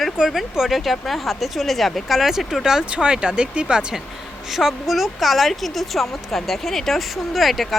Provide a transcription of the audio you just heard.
করবেন, প্রোডাক্ট আপনার হাতে চলে যাবে। কালার আছে টোটাল 6টা, দেখতেই পাচ্ছেন সবগুলো কালার কিন্তু চমৎকার। দেখেন এটাও সুন্দর একটা কালার।